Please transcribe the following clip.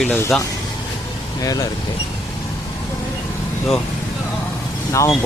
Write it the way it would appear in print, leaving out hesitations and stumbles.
அதுதான் மேலே இருக்குது. இதோ நாமம்.